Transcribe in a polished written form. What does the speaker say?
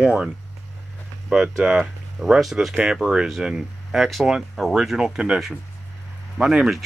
Worn, but the rest of this camper is in excellent original condition. My name is